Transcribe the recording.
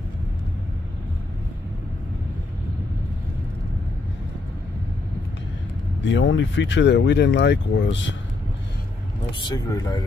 The only feature that we didn't like was no cigarette lighter.